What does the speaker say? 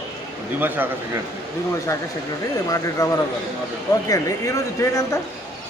దిగుమతి శాఖ సెక్రటరీ. దిగుమతి శాఖ సెక్రటరీ మాడ్రెడ్డి రామారావు గారు. ఓకే అండి, ఈరోజు తేదీ ఎంత?